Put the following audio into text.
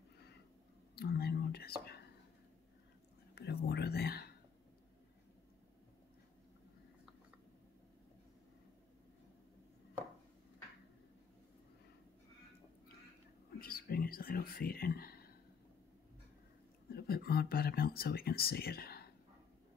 And then we'll just a little bit of water there. We'll just bring his little feet in. A little bit more buttermilk so we can see it.